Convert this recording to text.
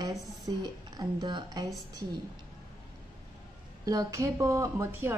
SC and ST. The cable material.